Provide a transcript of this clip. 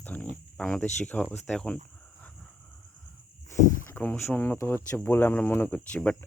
নিয়ে। বাংলাদেশ শিক্ষা ব্যবস্থা এখন ক্রমশ উন্নত হচ্ছে বলে আমরা মনে করছি, বাট।